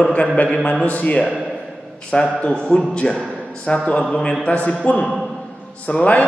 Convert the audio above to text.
Menurunkan bagi manusia satu hujjah, satu argumentasi pun selain